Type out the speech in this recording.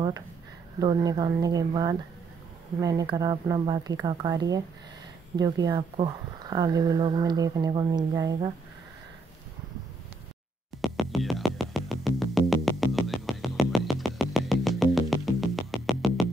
और दूध निकालने के बाद मैंने करा अपना बाकी का कार्य, जो कि आपको आगे व्लॉग में देखने को मिल जाएगा। Yeah. Though they might go right into A.